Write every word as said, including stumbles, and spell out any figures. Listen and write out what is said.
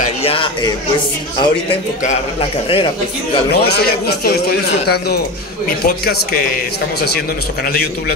Eh, pues ahorita enfocar la carrera, pues. No, estoy a gusto, estoy disfrutando mi podcast que estamos haciendo en nuestro canal de YouTube.